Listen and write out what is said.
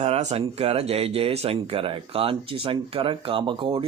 Sankara Jaya Jaya Sankara, Kanchi Sankara Kamakoti.